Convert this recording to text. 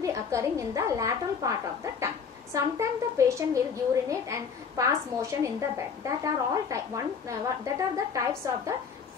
Be occurring in the lateral part of the tongue. Sometimes the patient will urinate and pass motion in the bed. That are all type one. That are the types of the